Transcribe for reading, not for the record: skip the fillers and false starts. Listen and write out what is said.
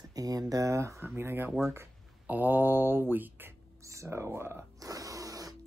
And, I mean, I got work all week. So,